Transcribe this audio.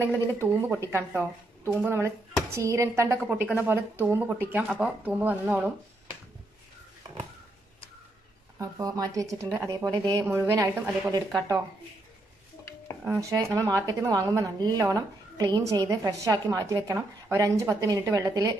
ഇതിന്റെ തൂമ്പ് പൊട്ടിക്കാം കേട്ടോ. തൂമ്പ് നമ്മൾ ചീരൻ തണ്ടൊക്കെ പൊട്ടിക്കുന്ന പോലെ തൂമ്പ് പൊട്ടിക്കാം. അപ്പോൾ തൂമ്പ് വന്നോളും. അപ്പോൾ മാറ്റി വെച്ചിട്ടുണ്ട്. അതേപോലെ ഇതേ മുഴുവനായിട്ടും അതേപോലെ എടുക്കാം കേട്ടോ. പക്ഷേ നമ്മൾ മാർക്കറ്റിൽ നിന്ന് വാങ്ങുമ്പോൾ നല്ലോണം ക്ലീൻ ചെയ്ത് ഫ്രഷാക്കി മാറ്റി വെക്കണം. ഒരു 5-10 മിനിറ്റ് വെള്ളത്തിൽ.